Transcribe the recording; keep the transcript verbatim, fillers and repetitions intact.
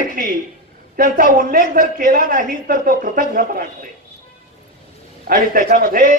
घेतली, त्यांचा उल्लेख जर केला नाही तर तो कृतघ्नपणा ठरेल. आणि त्याच्यामध्ये.